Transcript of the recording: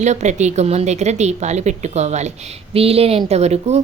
ప్రతి గుమ్మం దగ్గర దీపాలు పెట్టుకోవాలి. వీలైనంత వరకు.